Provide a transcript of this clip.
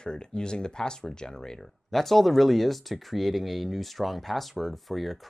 Using the password generator. That's all there really is to creating a new strong password for your